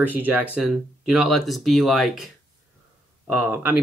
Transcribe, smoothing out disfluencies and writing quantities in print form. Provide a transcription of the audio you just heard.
Percy Jackson. Do not let this be like, I mean,